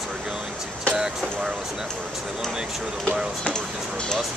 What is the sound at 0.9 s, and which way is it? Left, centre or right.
Speech, centre.